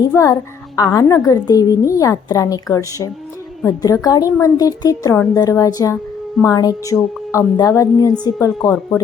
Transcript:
વાર આ નગરદેવીની યાત્રા નીકળશે. ભદ્રકાળી મંદિરથી ત્રણ દરવાજા, માણેક ચોક, અમદાવાદ મ્યુનિસિપલ.